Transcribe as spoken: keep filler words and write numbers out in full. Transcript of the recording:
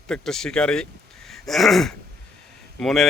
প্রত্যেকটা শিকারই মনের।